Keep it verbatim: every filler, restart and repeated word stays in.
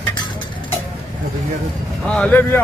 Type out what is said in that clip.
हाँ ले भैया।